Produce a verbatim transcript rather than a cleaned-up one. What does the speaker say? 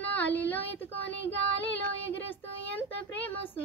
నాలిలో ఎత్తుకొని గాలిలో ఎగిరేస్తూ ఎంత ప్రేమ.